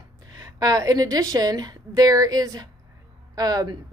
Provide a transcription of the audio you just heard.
In addition, there is